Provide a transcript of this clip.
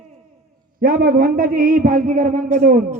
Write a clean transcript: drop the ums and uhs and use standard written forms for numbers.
या भगवंताची ही पालखी क्रमांक 2.